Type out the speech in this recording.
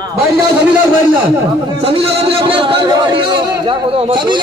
बैठ जाओ सभी लोग, बैठ जाओ सभी लोग, अपने अपने स्थान पर बैठ जाओ सभी।